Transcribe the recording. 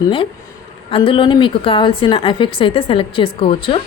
అందులోనే మీకు కావాల్సిన ఎఫెక్ట్స్ అయితే సెలెక్ట్ చేసుకోవచ్చు.